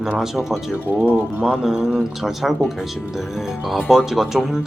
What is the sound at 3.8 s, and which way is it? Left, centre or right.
Speech, centre.